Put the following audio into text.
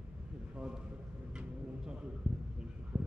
On monte un peu.